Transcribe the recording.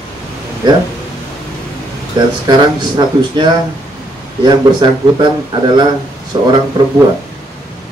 Ya. Dan sekarang statusnya yang bersangkutan adalah seorang perempuan.